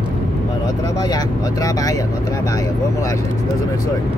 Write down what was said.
Mas nós trabalhar, nós trabalha, nós trabalha. Vamos lá, gente. Deus abençoe.